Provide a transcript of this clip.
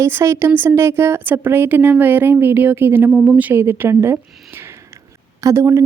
Ice ഐറ്റംസിന്റെയൊക്കെ separate ഞാൻ വേറെയും video ഒക്കെ ഇതിനു മുമ്പും ചെയ്തിട്ടുണ്ട്. അതുകൊണ്ട്.